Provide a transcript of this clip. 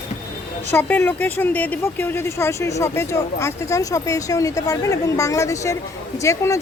শপের লোকেশন দিয়ে দিব, কেউ যদি সরাসরি শপে আসতে চান শপে এসেও নিতে পারবেন এবং বাংলাদেশের যে কোনো।